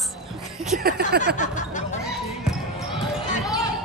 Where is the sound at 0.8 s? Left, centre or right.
Right.